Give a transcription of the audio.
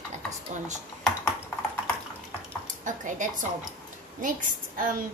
Like a sponge. Okay, that's all. Next,